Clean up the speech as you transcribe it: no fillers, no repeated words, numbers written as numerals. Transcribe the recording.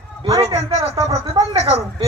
आणि त्यांचा रस्ता प्रतिबंध करू.